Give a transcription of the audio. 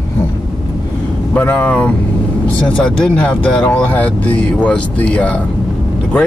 But since I didn't have that, all I had was the gray.